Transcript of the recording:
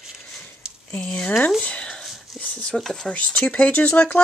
And this is what the first two pages look like.